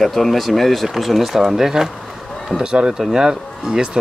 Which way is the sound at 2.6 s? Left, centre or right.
Right.